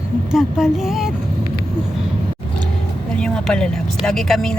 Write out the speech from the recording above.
Nagpalit. Alam niyo mga palalabs, lagi kaming